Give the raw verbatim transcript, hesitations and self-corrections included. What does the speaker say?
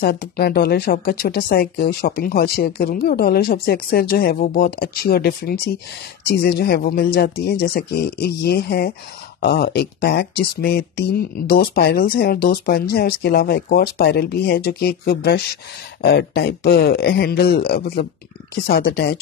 साथ अपना dollar shop का छोटा सा एक shopping hall share करूंगी। और डॉलर शॉप से अक्सर जो है वो बहुत अच्छी और डिफरेंट सी चीज़ें जो है वो मिल जाती हैं, जैसा कि ये है एक पैक जिसमें तीन दो स्पाइरल्स हैं और दो स्पंज हैं, और इसके अलावा एक और स्पाइरल भी है जो कि एक brush type handle मतलब के साथ अटैच।